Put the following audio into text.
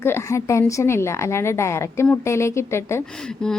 ടെൻഷനില്ല. അല്ലാണ്ട് ഡയറക്റ്റ് മുട്ടയിലേക്ക് ഇട്ടിട്ട്.